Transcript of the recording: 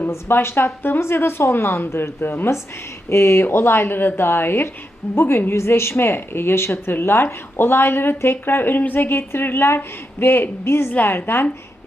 Başlattığımız ya da sonlandırdığımız olaylara dair bugün yüzleşme yaşatırlar. Olayları tekrar önümüze getirirler ve bizlerden